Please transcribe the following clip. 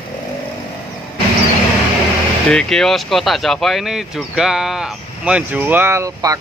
Di kios Kotak Java ini juga menjual.